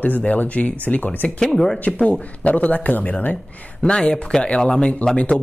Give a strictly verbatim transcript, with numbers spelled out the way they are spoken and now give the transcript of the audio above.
Dela de silicone. Isso é cam girl, tipo garota da câmera, né? Na época, ela lamentou.